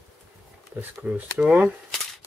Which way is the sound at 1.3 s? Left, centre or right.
Right.